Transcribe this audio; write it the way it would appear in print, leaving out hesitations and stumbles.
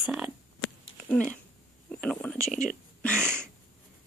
Sad. Meh. I don't want to change it.